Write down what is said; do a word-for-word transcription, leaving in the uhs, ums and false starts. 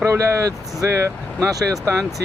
Відправляють з нашої станції.